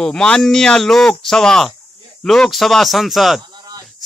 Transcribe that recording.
माननीय लोकसभा संसद।